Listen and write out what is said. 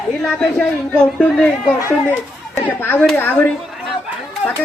నీళ్ళు ఆపేసాయి. ఇంకో ఉంటుంది, ఇంకో ఉంటుంది. ఆగురి ఆగురి. పక్క.